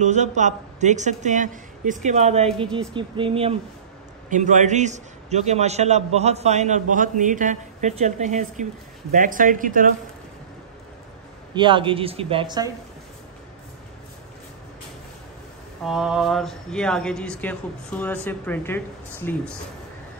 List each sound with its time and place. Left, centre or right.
0.0 s a man's voice: centre
11.5 s a man's voice: centre
15.8 s speech: centre